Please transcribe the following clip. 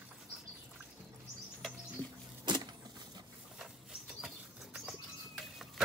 (no speech)